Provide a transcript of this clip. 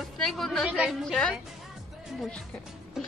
Z tego narzędzia buźkę.